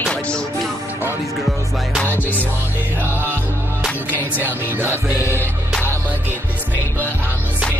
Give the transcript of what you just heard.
Like no beat. All these girls like homie. I just want it all. You can't tell me nothing. I'ma get this paper, I'ma spend.